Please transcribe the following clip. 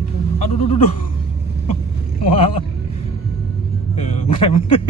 Aduh, duh, duh, duh. Mual. Ngerem.